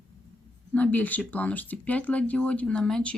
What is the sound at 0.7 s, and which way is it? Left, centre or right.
Speech, centre.